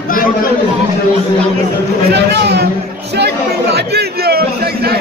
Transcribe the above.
Sheikh Nuradeen o, Sheikh.